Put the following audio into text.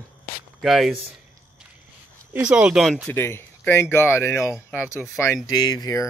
Guys, it's all done today. Thank God. I know I have to find Dave here.